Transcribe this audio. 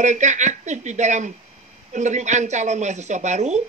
Mereka aktif di dalam penerimaan calon mahasiswa baru.